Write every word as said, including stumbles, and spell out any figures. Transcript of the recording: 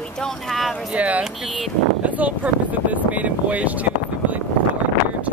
We don't have or something Yeah. we need. That's the whole purpose of this maiden voyage too, is to really put our gear to